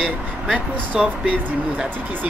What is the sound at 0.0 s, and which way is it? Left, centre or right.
Speech, right.